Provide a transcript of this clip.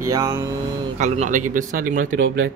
Yang kalau nak lagi besar 512.